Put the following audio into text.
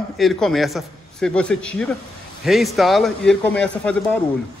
Ele começa, se você tira, reinstala e ele começa a fazer barulho.